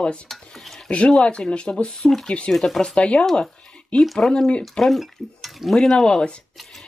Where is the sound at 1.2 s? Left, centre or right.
Left.